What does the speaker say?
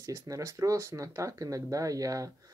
Естественно, расстроился, но так иногда я.